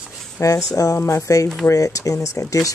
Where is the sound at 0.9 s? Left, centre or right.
Left.